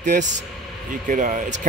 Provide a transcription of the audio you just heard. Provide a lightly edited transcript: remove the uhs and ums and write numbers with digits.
This, you could, it's kind